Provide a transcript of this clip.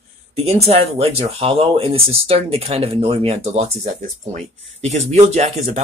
The inside of the legs are hollow, and this is starting to kind of annoy me on Deluxes at this point, because Wheeljack is about